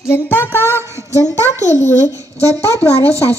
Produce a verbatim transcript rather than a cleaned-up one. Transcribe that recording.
जनता का, जनता के लिए, जनता द्वारा शासन।